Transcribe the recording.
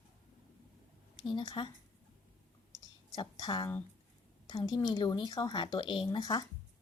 นี่นะคะ จับทางที่มีรูนี่เข้าหาตัวเองนะคะ